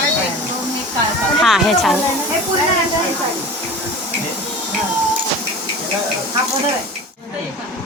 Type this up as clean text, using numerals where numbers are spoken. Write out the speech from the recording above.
हां, हे छान. हा पदर आहे.